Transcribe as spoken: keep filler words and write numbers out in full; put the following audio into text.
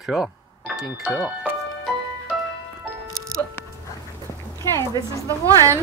Cool. Fucking cool. Okay, this is the one.